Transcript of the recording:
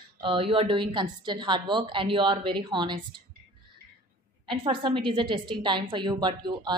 You are doing consistent hard work and you are very honest. And for some, it is a testing time for you, but you are